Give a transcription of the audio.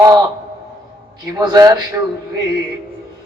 কি মজার সুর রে।